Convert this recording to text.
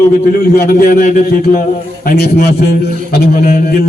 യോഗത്തിൽ ഉദ്ഘാടനം ചെയ്യാനായിട്ട് എത്തിയിട്ടുള്ള അനീഷ് മാഷ്, അതുപോലെ ജില്ലാ.